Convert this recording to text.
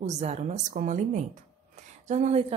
Usaram-nas como alimento. Já na letra